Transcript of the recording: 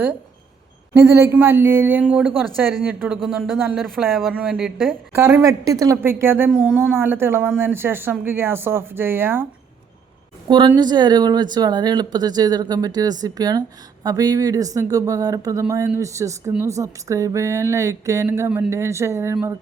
ഇനി ഇതിലേക്ക് മല്ലിയിലയും കൂടി കുറച്ച് അരിഞ്ഞിട്ട് കൊടുക്കുന്നുണ്ട്, നല്ലൊരു ഫ്ലേവറിന് വേണ്ടിയിട്ട്. കറി വെട്ടി തിളപ്പിക്കാതെ മൂന്നോ നാലോ തിള വന്നതിന് ശേഷം നമുക്ക് ഗ്യാസ് ഓഫ് ചെയ്യാം. കുറഞ്ഞ ചേരുവകൾ വെച്ച് വളരെ എളുപ്പത്തിൽ ചെയ്തെടുക്കാൻ പറ്റിയ റെസിപ്പിയാണ്. അപ്പോൾ ഈ വീഡിയോസ് നിങ്ങൾക്ക് ഉപകാരപ്രദമായെന്ന് വിശ്വസിക്കുന്നു. സബ്സ്ക്രൈബ് ചെയ്യാൻ, ലൈക്ക് ചെയ്യാനും കമൻറ്റ് ചെയ്യാനും ഷെയർ ചെയ്യാനും.